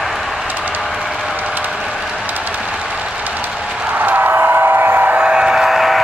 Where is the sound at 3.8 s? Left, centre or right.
Right.